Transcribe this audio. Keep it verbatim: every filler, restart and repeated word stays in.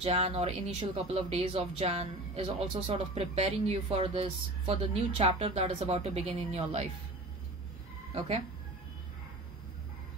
Jan or initial couple of days of Jan is also sort of preparing you for this, for the new chapter that is about to begin in your life. Okay.